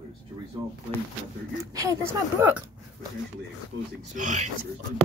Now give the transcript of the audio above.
To resolve claims that their earplugs Hey, that's my book. Potentially exposing service members to.